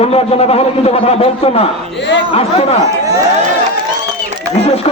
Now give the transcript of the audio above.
অন্য একজন নেতা হলে কিন্তু কথাটা বলতো না, আসতো না। বিশেষ করে।